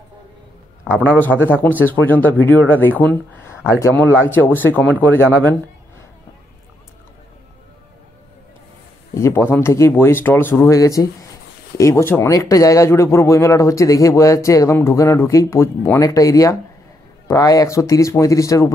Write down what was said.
আপনারাও সাথে থাকুন, শেষ পর্যন্ত ভিডিওটা দেখুন, আর কেমন লাগছে অবশ্যই কমেন্ট করে জানাবেন। এই যে প্রথম থেকেই বই স্টল শুরু হয়ে গেছে। এই বছর অনেকটা জায়গা জুড়ে পুরো বইমেলাটা হচ্ছে, দেখেই বোঝা যাচ্ছে, একদম ঢুকে না ঢুকেই অনেকটা এরিয়া, প্রায় 130-35টার উপরে।